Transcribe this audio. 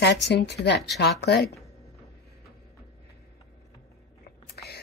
Sets into that chocolate.